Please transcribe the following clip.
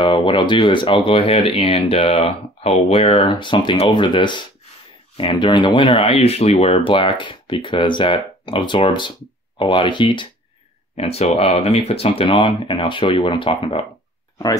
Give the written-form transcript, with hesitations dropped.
What I'll do is I'll go ahead and I'll wear something over this. And during the winter, I usually wear black because that absorbs a lot of heat. And so let me put something on and I'll show you what I'm talking about. All right,